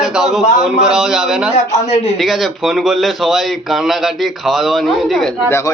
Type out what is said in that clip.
কাউকে ফোন করাও যাবে না, ঠিক আছে? ফোন করলে সবাই কান্নাকাটি, খাওয়া দাওয়া নিয়ে, ঠিক আছে? দেখো।